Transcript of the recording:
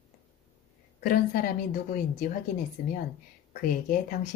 그런 사람이 누구인지 확인했으면 그에게 당신.